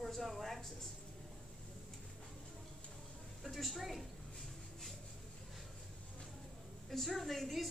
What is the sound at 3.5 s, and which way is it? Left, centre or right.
Speech, centre.